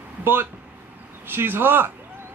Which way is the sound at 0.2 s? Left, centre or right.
Right.